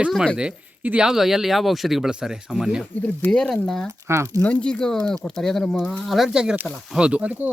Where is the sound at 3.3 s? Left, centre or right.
Centre.